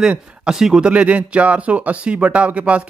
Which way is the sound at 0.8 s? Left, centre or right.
Right.